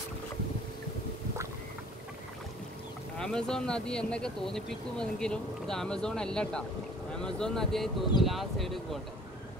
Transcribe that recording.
Amazon നദി എന്നൊക്കെ തോന്നിപ്പിക്കുമെങ്കിലും ഇത് ആമസോൺ അല്ല കേട്ടോ. ആമസോൺ നദിയായി തോന്നൂല. ആ സൈഡിൽ പോട്ടെ.